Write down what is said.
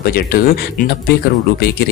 Budget 90 crore रुपए के।